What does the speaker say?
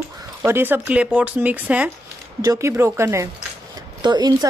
और ये सब clay pots mix हैं जो कि ब्रोकन है। तो इन सब।